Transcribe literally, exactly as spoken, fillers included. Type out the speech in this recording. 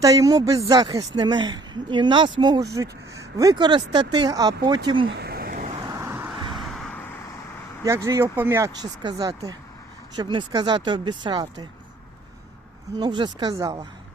Стаємо беззахисними. І нас можуть використати, а потім, як же його пом'якше сказати, щоб не сказати обісрати. Ну, вже сказала.